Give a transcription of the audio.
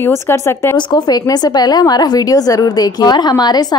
Use कर सकते हैं। उसको फेंकने से पहले हमारा वीडियो जरूर देखिए और हमारे साथ।